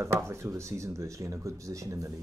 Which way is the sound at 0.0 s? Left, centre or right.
Right.